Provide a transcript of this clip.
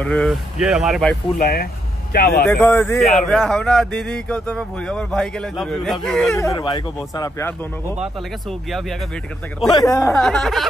और ये हमारे भाई फूल लाए हैं, क्या बात है। देखो जी, हम ना दीदी को तो मैं भूल गया, पर भाई के लिए love you, love you, love you, मेरे भाई को बहुत सारा प्यार दोनों को। बात अलग है, सो गया भैया का वेट करते करते।